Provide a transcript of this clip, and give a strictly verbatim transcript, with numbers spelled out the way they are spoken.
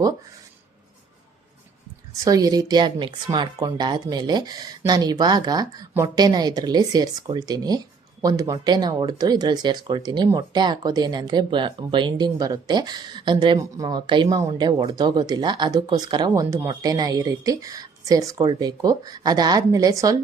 So ಈ ರೀತಿಯಾಗಿ mix ಮಾಡ್ಕೊಂಡಾದಮೇಲೆ ನಾನು ಇವಾಗ ಮೊಟ್ಟೆನ ಇದರಲ್ಲಿ ಸೇರಿಸ್ಕೊಳ್ತೀನಿ. ಒಂದು ಮೊಟ್ಟೆನ ಒಡೆದು ಇದರಲ್ಲಿ ಸೇರಿಸ್ಕೊಳ್ತೀನಿ. ಮೊಟ್ಟೆ ಹಾಕೋದೇನೆಂದರೆ ಬೈಂಡಿಂಗ್ ಬರುತ್ತೆ, ಅಂದರೆ ಕೈಮಾ ಉಂಡೆ ಒಡೆದೋಗೋದಿಲ್ಲ. ಅದಕ್ಕೋಸ್ಕರ ಒಂದು ಮೊಟ್ಟೆನ ಈ ರೀತಿ ಸೇರಿಸ್ಕೊಳ್ಬೇಕು. ಅದಾದಮೇಲೆ ಸ್ವಲ್ಪ.